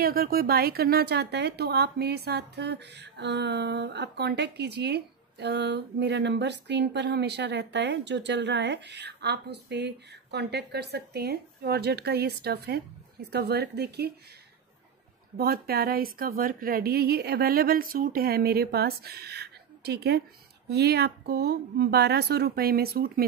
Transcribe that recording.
अगर कोई बाय करना चाहता है तो आप मेरे साथ आप कांटेक्ट कीजिए। मेरा नंबर स्क्रीन पर हमेशा रहता है जो चल रहा है, आप उस पर कांटेक्ट कर सकते हैं। जॉर्जेट का ये स्टफ़ है, इसका वर्क देखिए बहुत प्यारा इसका वर्क रेडी है। ये अवेलेबल सूट है मेरे पास, ठीक है। ये आपको 1200 रुपये में सूट मिल।